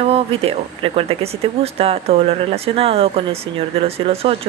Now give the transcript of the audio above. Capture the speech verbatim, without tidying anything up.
Nuevo video. Recuerda que si te gusta todo lo relacionado con El Señor de los Cielos ocho,